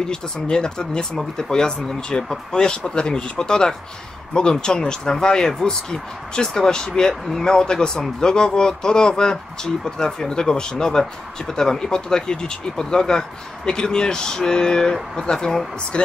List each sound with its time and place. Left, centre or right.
0.0 s speech: centre